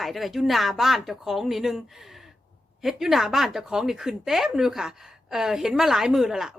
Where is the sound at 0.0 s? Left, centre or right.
Centre.